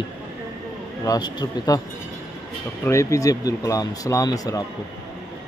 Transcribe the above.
राष्ट्रपिता doctor APJ Abdul Kalam, सलाम है सर आपको।